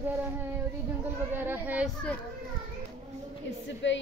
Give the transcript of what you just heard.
वगैरह है और ये जंगल वगैरह है। इस पे।